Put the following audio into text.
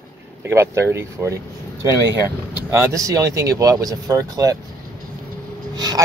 Like about 30, 40. So anyway, here. This is the only thing you bought was a fur clip.